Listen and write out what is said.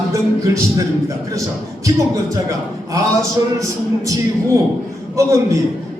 만든 글씨들입니다. 그래서 기본 글자가 아설숭치후 어금니.